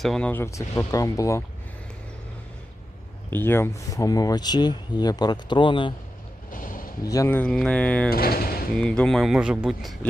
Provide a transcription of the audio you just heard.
Вона вже в цих роках була. Є омивачі, є парктрони. Я не думаю, може бути.